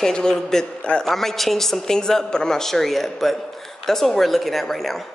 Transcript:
Change a little bit. I might change some things up, but I'm not sure yet. But that's what we're looking at right now.